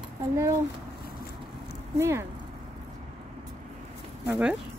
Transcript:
A little man. A ver.